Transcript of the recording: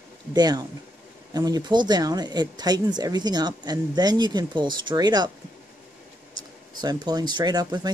down. And when you pull down, it tightens everything up, and then you can pull straight up. So I'm pulling straight up with my